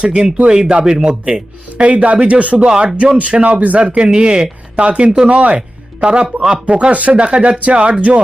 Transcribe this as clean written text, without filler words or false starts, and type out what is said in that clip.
কিন্তু এই দাবির মধ্যে। এই দাবি যে শুধু 8 জন সেনা অফিসারকে নিয়ে তা কিন্তু নয়, তারা প্রকাশ্যে দেখা যাচ্ছে 8 জন।